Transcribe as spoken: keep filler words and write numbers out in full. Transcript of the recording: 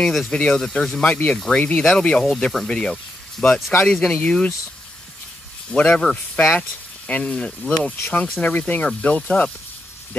This video that there's might be a gravy. That'll be a whole different video. But Scotty's gonna use whatever fat and little chunks and everything are built up.